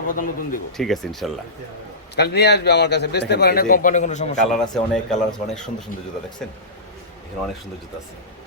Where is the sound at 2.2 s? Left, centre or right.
Left.